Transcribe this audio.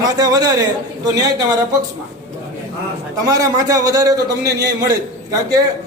માથા વધારે તો ન્યાય તમારા પક્ષમાં, તમારા માથા વધારે તો તમને ન્યાય મળે જ, કારણ કે.